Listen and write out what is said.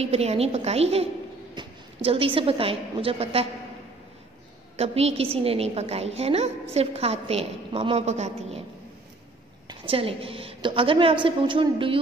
बिरयानी पकाई है? जल्दी से बताएं, मुझे पता है कभी किसी ने नहीं पकाई है ना, सिर्फ खाते हैं, मामा पकाती हैं। चलें, तो अगर मैं आपसे पूछूं, do you